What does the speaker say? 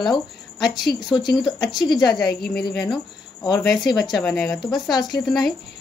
अच्छी सोचेंगे तो अच्छी गिजा जाएगी मेरी बहनों, और वैसे ही बच्चा बनेगा। तो बस आज के लिए इतना ही।